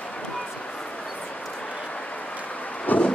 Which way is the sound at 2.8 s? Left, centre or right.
Left.